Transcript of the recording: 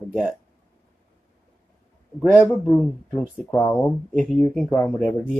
Forget. Grab a broomstick problem if you can climb whatever. The